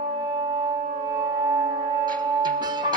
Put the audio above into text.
(no speech)